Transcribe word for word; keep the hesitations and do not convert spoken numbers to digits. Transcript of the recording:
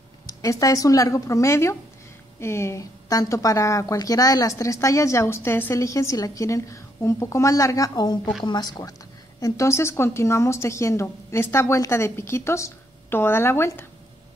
Esta es un largo promedio, eh, tanto para cualquiera de las tres tallas, ya ustedes eligen si la quieren un poco más larga o un poco más corta. Entonces continuamos tejiendo esta vuelta de piquitos toda la vuelta.